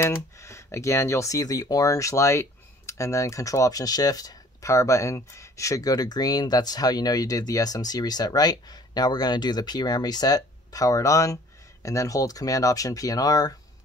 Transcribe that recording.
Again, you'll see the orange light, and then Control Option Shift, power button should go to green. That's how you know you did the SMC reset right. Now we're going to do the PRAM reset, power it on, and then hold Command Option P and R.